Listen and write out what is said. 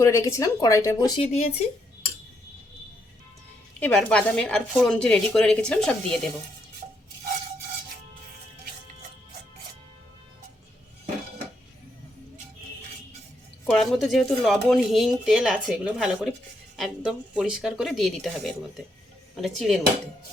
করে রেখেছিলাম, কড়াইটা বসিয়ে দিয়েছি। এবার বাদামের আর ফোড়ন যে রেডি করে রেখেছিলাম সব দিয়ে দেব। কড়ার মধ্যে যেহেতু লবণ, হিং, তেল আছে, এগুলো ভালো করে একদম পরিষ্কার করে দিয়ে দিতে হবে এর মধ্যে, মানে চিড়ের মধ্যে।